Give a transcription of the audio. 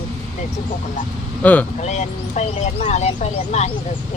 เลข 16 นั่นล่ะ เออ ก็แล่นไปแล่นมา แล่นไปแล่นมา เฮียงก็เ